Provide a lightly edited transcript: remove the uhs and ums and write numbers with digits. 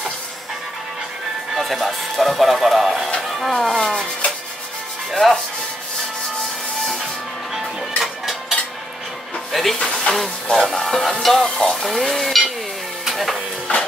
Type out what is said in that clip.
乗せます。コロコロコロ。あ。 Ready? Corner and corner.